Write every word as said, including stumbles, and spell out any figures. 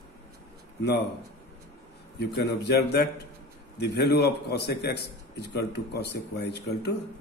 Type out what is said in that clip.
Now you can observe that the value of cosec x is equal to cosec y is equal to.